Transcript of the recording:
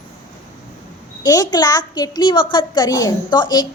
1 લાખ કેટલી વખત કરીએ તો એક.